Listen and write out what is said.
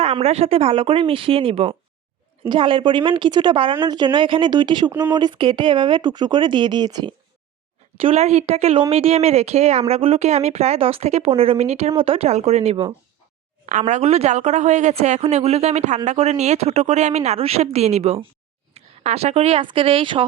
আমড়ার সাথে ভালো করে মিশিয়ে নিব। ঝালের পরিমাণ কিছুটা বাড়ানোর জন্য এখানে দুইটি শুকনো মরিচ কেটে এভাবে টুকরো করে দিয়ে দিয়েছি। চুলার হিটটাকে লো মিডিয়ামে রেখে আমড়াগুলোকে আমি প্রায় 10 থেকে 15 মিনিটের মতো জাল করে নিব। আমড়াগুলো জাল করা হয়ে গেছে। এখন এগুলোকে আমি ঠান্ডা করে নিয়ে ছোট করে আমি নাড়ুর শেপ দিয়ে নিব। আশা করি আজকের এই সহজ